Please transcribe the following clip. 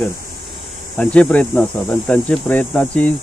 हांचे प्रयत्न आसात आनी तांचे प्रयत्नाची.